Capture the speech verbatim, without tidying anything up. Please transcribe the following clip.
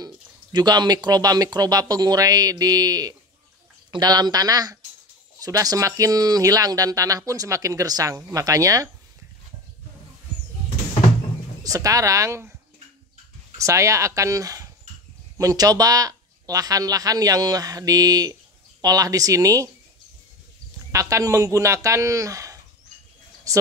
Juga mikroba-mikroba pengurai di dalam tanah sudah semakin hilang dan tanah pun semakin gersang. Makanya sekarang saya akan mencoba lahan-lahan yang diolah di sini akan menggunakan.